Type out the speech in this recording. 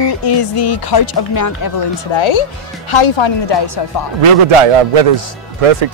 Is the coach of Mount Evelyn today. How are you finding the day so far? Real good day. Weather's perfect.